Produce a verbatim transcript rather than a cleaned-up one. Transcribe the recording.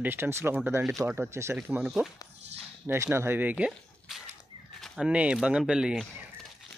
డిస్టెన్స్లో ఉంటుందండి తోట వచ్చేసరికి మనకు నేషనల్ హైవేకి. అన్నీ బంగనపల్లి.